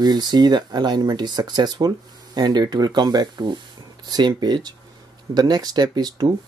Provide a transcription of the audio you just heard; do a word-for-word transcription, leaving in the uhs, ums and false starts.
We will see the alignment is successful and it will come back to same page. The next step is to